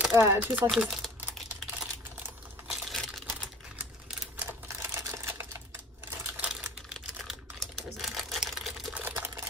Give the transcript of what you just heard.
Two slices.